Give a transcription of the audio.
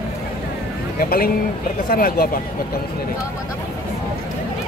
Yang paling berkesan lagu apa buat kamu sendiri? Kalau buat aku.